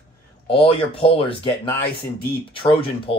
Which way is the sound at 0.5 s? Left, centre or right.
Centre.